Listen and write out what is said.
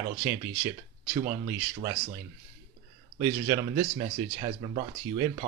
Championship to Unleashed Wrestling. Ladies and gentlemen, this message has been brought to you in part.